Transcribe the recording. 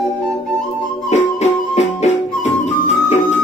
(no speech)